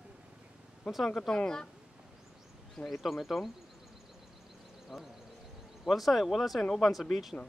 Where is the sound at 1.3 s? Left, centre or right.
Left.